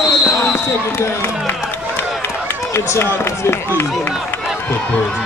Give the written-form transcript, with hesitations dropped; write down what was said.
He's taken down inside the 50.